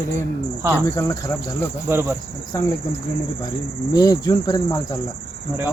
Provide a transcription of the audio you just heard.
केमिकलनं खराब झालं होतं. पण चांगलं एकदम ग्रीनरी भारी, मे जून पर्यंत माल चालला. अरे वा.